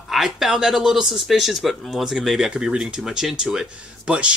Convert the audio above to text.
I found that a little suspicious, but once again, maybe I could be reading too much into it. But